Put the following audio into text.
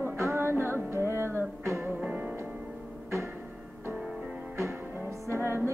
Unavailable. And sadly.